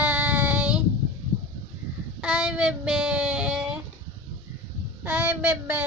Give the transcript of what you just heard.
Hai Bebe. Hai Bebe.